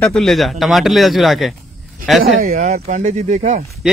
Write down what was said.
तू ले जा, टमाटर ले जा चुरा के। ऐसे यार पांडे जी देखा।